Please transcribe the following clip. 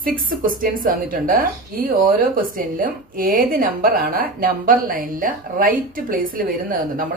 6 questions തന്നിട്ടുണ്ട്. ഈ ഓരോ ക്വസ്റ്റ്യനിലും ഏത് നമ്പറാണ് നമ്പർ ലൈനിൽ റൈറ്റ് പ്ലേസിൽ വരുന്നതെന്ന് നമ്മൾ